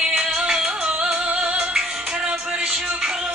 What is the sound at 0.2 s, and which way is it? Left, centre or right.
Music, centre.